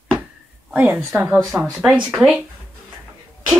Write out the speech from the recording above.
Oh yeah, and Stone Cold Stunner. So basically, kick.